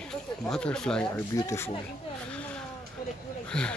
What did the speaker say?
Butterfly are beautiful.